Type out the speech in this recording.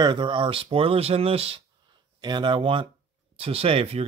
There are spoilers in this, and I want to say, if you're